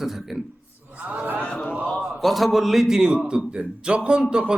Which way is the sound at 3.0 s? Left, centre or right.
Centre.